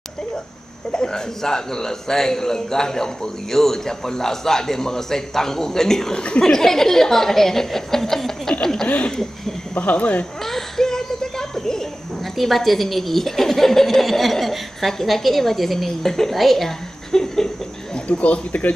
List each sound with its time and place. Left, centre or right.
0.9 s a man's voice: centre
6.1 s speech: left
6.4 s a man's voice: centre
9.8 s speech: left
10.4 s a sound: centre
12.4 s speech: centre
17.9 s speech: left